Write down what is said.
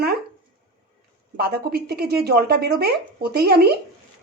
না, বাঁধাকপির থেকে যে জলটা বেরোবে ওতেই আমি।